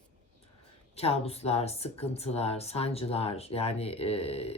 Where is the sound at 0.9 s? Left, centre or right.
Centre.